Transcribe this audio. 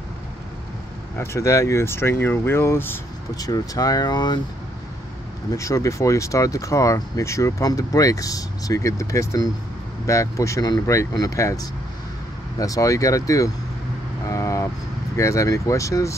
After that, you straighten your wheels, put your tire on, and make sure before you start the car, make sure you pump the brakes so you get the piston back pushing on the brake, on the pads. That's all you got to do. If you guys have any questions,